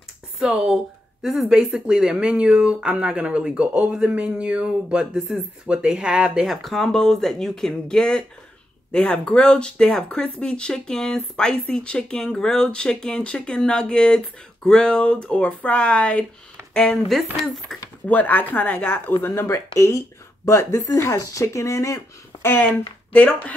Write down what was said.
So this is basically their menu. I'm not going to really go over the menu, but this is what they have. They have combos that you can get. They have grilled, they have crispy chicken, spicy chicken, grilled chicken, chicken nuggets, grilled or fried. And this is what I kind of got, was a number 8, but this has chicken in it. And they don't